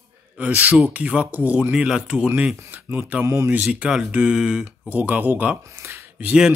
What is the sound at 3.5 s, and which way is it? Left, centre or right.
Speech, right.